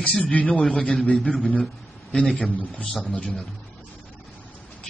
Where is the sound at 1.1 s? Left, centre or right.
Centre.